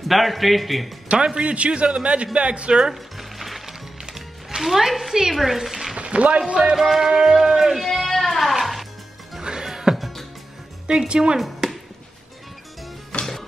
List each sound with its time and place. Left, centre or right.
0.1 s a man's voice: centre
1.1 s speech: right
1.5 s a man's voice: right
2.9 s music: centre
4.6 s a man's voice: centre
5.9 s speech: right
6.7 s speech: centre
7.7 s music: centre
9.4 s music: right
9.9 s music: centre
10.9 s speech: right
11.3 s chop: centre
13.2 s music: centre